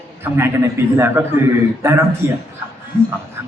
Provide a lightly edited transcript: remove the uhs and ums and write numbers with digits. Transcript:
ทำงานกันในปีที่แล้วก็คือได้รับเกียรติครับทาง